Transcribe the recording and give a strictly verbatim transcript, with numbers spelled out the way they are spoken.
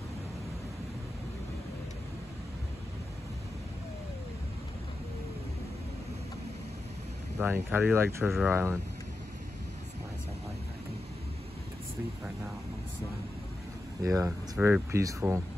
Danny, how do you like Treasure Island? It's nice. I like. I can, I can sleep right now on the sand. Yeah, it's very peaceful.